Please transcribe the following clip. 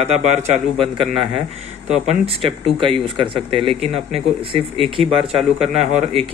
ज़्यादा बार चालू बंद करना है तो अपन स्टेप 2 का यूज़ कर सकते हैं, लेकिन अपने को सिर्फ एक ही बार चालू करना है और एक।